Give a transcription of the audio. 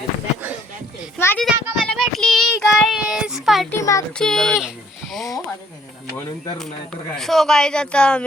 माझी जागा मला भेटली गाईस, पाठी मागची. म्हणून तर, नाही तर काय. सो गाईज, आता आम्ही.